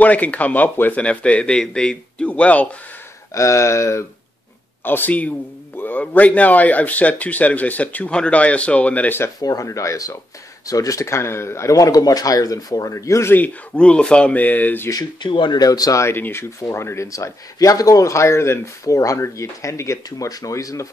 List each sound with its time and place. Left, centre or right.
0.0 s a man's voice: left
3.3 s speech: left
4.8 s a man's voice: left
9.4 s speech: left
13.7 s a man's voice: centre
15.6 s speech: left
16.2 s speech: left
16.4 s speech: left
18.9 s speech: left
19.2 s speech: left
20.1 s speech: left